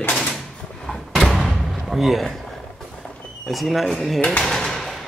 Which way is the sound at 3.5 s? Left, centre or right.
Centre.